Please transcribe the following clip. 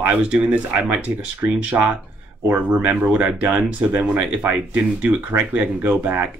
I was doing this, I might take a screenshot or remember what I've done, so then if I didn't do it correctly, I can go back.